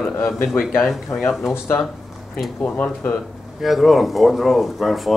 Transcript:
A midweek game coming up, Northstar, pretty important one for... Yeah, they're all important. They're all grand finals.